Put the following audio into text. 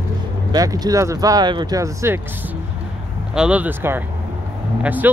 Back in 2005 or 2006. I love this car. I still